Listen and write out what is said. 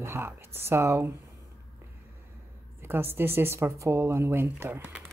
Have it. So, because this is for fall and winter.